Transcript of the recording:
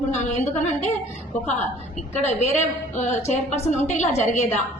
ఎందుకనంటే ఒక ఇక్కడ వేరే చైర్పర్సన్ ఉంటే ఇలా జరిగేదా?